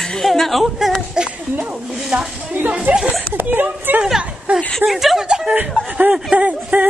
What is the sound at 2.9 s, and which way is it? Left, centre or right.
Speech, right.